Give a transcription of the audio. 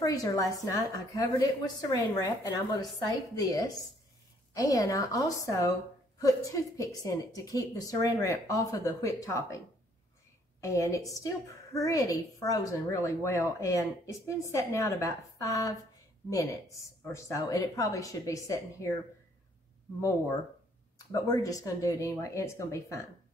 Freezer last night. I covered it with Saran wrap, and I'm going to save this. And I also put toothpicks in it to keep the Saran wrap off of the whipped topping. And it's still pretty frozen really well, and it's been sitting out about 5 minutes or so, and it probably should be sitting here more, but we're just going to do it anyway, and it's going to be fine.